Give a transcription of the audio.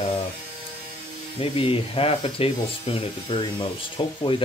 Maybe half a tablespoon at the very most. Hopefully